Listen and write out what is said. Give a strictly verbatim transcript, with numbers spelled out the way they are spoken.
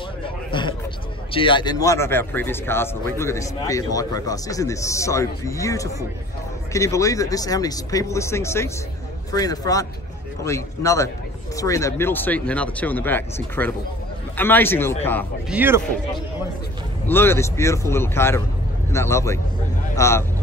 G eight, then one of our previous cars of the week. Look at this Fiat Microbus. Isn't this so beautiful? Can you believe that this, how many people this thing seats? Three in the front, probably another three in the middle seat and another two in the back. It's incredible. Amazing little car. Beautiful. Look at this beautiful little Caterham. Isn't that lovely? Uh,